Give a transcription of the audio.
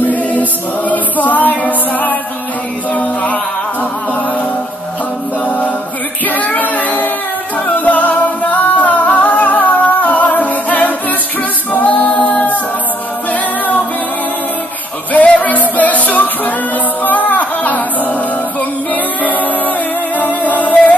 Fireside blazing bright, the caroling through the night, and this Christmas will be a very special Christmas for me.